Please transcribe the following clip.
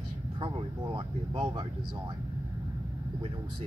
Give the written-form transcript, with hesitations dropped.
Probably more likely a Volvo design when all said.